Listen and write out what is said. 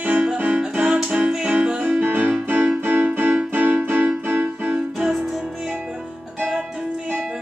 Bieber, I got the fever. Justin Bieber, I got the fever.